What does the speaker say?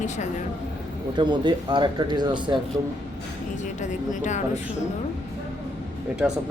19,000। ওটার মধ্যে আর একটা ডিজাইন আছে একদম এই যে এটা দেখুন, এটা আরো সুন্দর। এটা আছে।